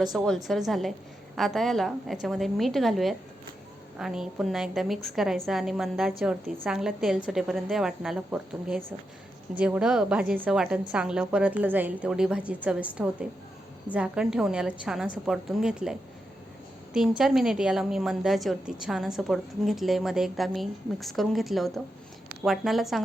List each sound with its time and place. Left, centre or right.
0.0 s a woman's voice: centre